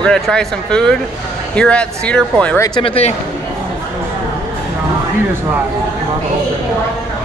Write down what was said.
We're gonna try some food here at Cedar Point, right, Timothy? No, he just lied about the whole thing.